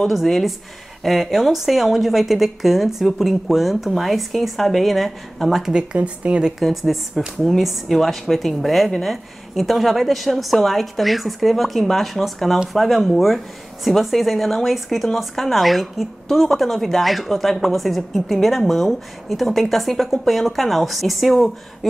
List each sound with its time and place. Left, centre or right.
0.1 s speech: centre
5.9 s a woman's voice: right
6.6 s speech: centre